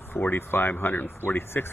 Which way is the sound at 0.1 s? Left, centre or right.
Left.